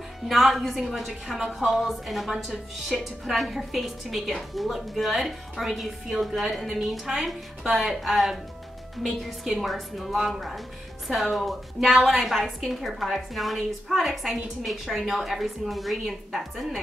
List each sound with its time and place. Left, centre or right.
0.2 s a woman's voice: centre
2.3 s a woman's voice: centre